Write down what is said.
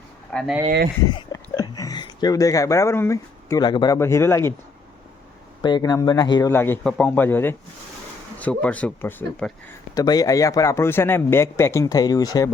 અને કેવું દેખાય? બરાબર મમ્મી, કેવું લાગે? બરાબર હીરો લાગી? ભાઈ, એક નંબરના હીરો લાગે. પપ્પા હું જોજે. Super super super. તો ભાઈ, અહીંયા પર આપણું છે ને બેગ પેકિંગ થઈ રહ્યું છે.